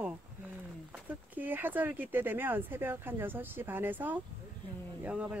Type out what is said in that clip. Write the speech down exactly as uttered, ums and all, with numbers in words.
네. 특히 하절기 때 되면 새벽 한 여섯 시 반에서 네. 영업을.